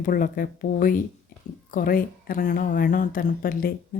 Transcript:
പുള്ളൊക്കെ പോയി കുറേ ഇറങ്ങണോ വേണോ, തണുപ്പല്ലേ.